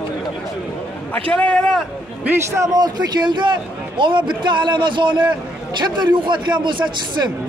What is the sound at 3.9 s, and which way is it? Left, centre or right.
A man's voice, right.